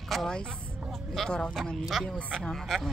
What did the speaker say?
Croix, litoral da Namíbia, Oceano Atlântico.